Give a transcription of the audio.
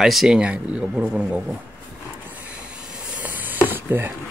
RCA냐 이거 물어보는 거고. 예.